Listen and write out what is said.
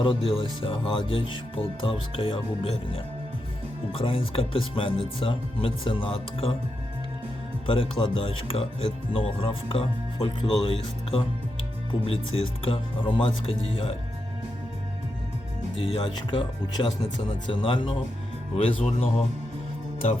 Народилася Гадяч, Полтавська губернія. Українська письменниця, меценатка, перекладачка, етнографка, фольклористка, публіцистка, громадська діячка, учасниця національного визвольного та